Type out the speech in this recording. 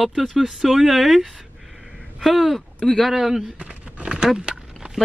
Helped us was so nice. We got a